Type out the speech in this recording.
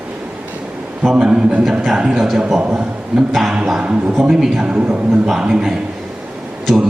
เพราะมันเหมือนกับการที่เราจะบอกว่าน้ำตาลหวานหนูก็ไม่มีทางรู้หรอกว่ามันหวานยังไง จน